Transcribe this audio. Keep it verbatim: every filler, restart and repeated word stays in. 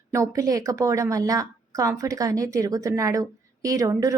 నొప్పి లేకపోవడం వల్ల కంఫర్ట్గానే తిరుగుతున్నాడు. ఈ రెండు.